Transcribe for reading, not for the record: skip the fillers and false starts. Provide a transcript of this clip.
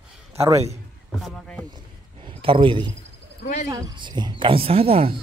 ¿Está ready? Estamos ready. ¿Está ready? Ready. Sí. ¿Cansada?